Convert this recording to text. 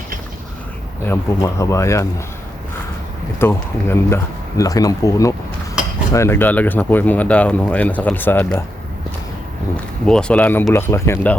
Ayan po mga kabayan. Ito, ang ganda. Ang laki ng puno. Ay, naglalagas na po yung mga dahon. No? Ayan, nasa kalsada. Bukas wala nang bulaklak yan dahon.